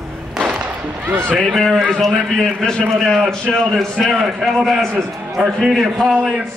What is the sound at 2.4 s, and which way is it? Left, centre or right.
A man's voice, centre.